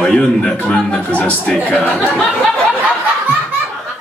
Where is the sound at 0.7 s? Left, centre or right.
Left.